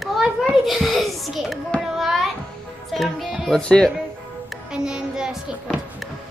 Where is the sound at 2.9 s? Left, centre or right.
Centre.